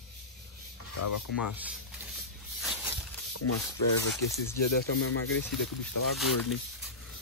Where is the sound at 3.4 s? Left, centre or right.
Left.